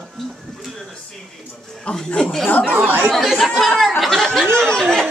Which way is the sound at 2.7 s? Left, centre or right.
Right.